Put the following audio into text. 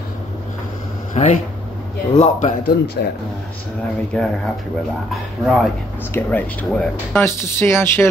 Hey? Yeah. A lot better, doesn't it? So there we go, happy with that. Right, let's get Rach to work. Nice to see how she